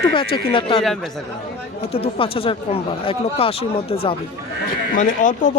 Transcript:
একটু বেচে কিনা টার্গেট হয়তো 2-5 হাজার কম বাড়া, 1,80,000-র মধ্যে যাবে, মানে অল্প।